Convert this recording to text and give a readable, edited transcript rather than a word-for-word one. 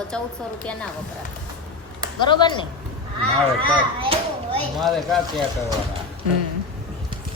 1400 રૂપિયા ના વપરાય, બરોબર ને? મારે કા ત્યાં કરવાના? હમ.